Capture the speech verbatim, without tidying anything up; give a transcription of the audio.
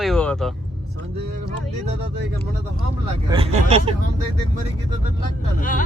એવો હતો. સંજય હમ દીધા હતા તો એ કે મને તો હમ લાગે, પછી હમ દઈ દઈને મરી ગઈ તો તને લાગતા નથી.